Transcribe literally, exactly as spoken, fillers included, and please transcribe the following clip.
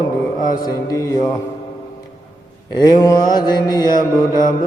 တုအစိန္တိယောဧဝံအစိန္တိယဗုဒ္ဓ။